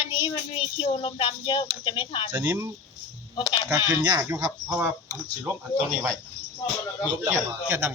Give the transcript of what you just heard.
อันนี้มันมีคิวลมดำเยอะมันจะไม่ทัน สนิม โอกาส ก็ขึ้นยากอยู่ครับ เพราะว่าผมสิลงอันตัวนี้ไว้ มีเครียดเครียดน้ำ